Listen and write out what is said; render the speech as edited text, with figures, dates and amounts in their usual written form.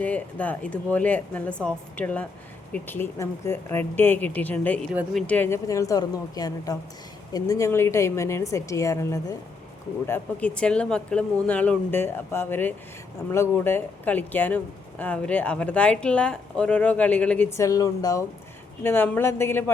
ഇതാ ഇതുപോലെ നല്ല സോഫ്റ്റുള്ള ഇഡ്ഡലി നമുക്ക് റെഡിയായി കിട്ടിയിട്ടുണ്ട്. 20 മിനിറ്റ് കഴിഞ്ഞപ്പോൾ ഞങ്ങൾ തുറന്ന് നോക്കിയാണ് കേട്ടോ. എന്നും ഞങ്ങൾ ഈ ടൈം തന്നെയാണ് സെറ്റ് ചെയ്യാറുള്ളത്. കൂടെ അപ്പോൾ കിച്ചണിൽ മക്കൾ മൂന്നാളുണ്ട്. അപ്പോൾ അവർ നമ്മളെ കൂടെ കളിക്കാനും അവർ അവരുടേതായിട്ടുള്ള ഓരോരോ കളികൾ കിച്ചണിലുണ്ടാവും. പിന്നെ നമ്മളെന്തെങ്കിലും.